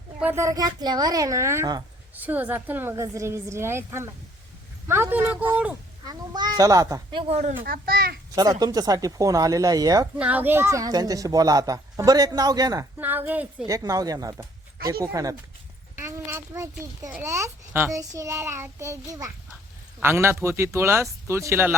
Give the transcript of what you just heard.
पदर घेतल्यावर आहे ना, हा. शिव जातो ना मग गजरे बिजरे आहे. थांबा माव, तू नको ओढू. चला आता. नाही ओढू नको. चला, तुमच्यासाठी फोन आलेला आहे एक. नाव घ्यायचे अजून. त्यांच्याशी बोला आता. बरं, एक नाव घ्या ना. नाव घ्यायचे. एक नाव घ्या ना आता एक उखाण्यात. अंगणात होती तुळस, हा. तुळशीला लावते दिवा. अंगणात होती तुळस, तुळशीला.